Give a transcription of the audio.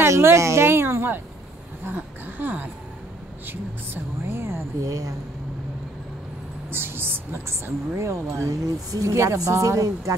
I looked down, what? I thought, God, she looks so red. Yeah. She looks so real. Like, you get a bottle. She's even got.